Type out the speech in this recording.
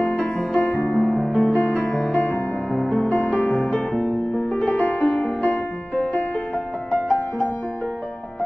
(no speech)